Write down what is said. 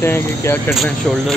हैं कि क्या करना है शोल्डर।